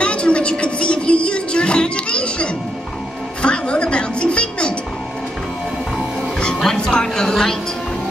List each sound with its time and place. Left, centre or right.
0.0 s music: left
6.4 s music: centre